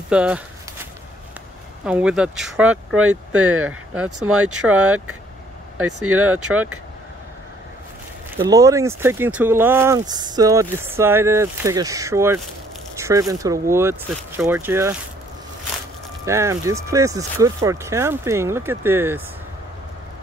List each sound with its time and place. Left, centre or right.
0.1 s speech: centre
1.9 s speech: centre
3.0 s speech: right
4.3 s speech: centre
5.8 s speech: centre
6.0 s speech: right
8.4 s speech: centre
16.3 s speech: centre